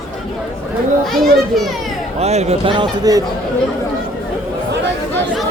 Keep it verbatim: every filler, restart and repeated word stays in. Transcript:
Hayır be, penaltı değil.